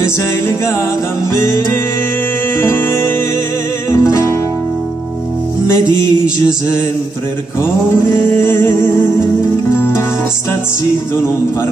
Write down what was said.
Sei legata a me, mi dice sempre il cuore, sta zitto, non parlare.